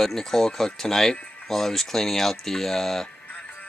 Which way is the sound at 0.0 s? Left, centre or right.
Centre.